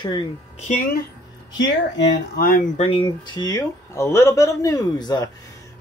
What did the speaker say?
King here, and I'm bringing to you a little bit of news.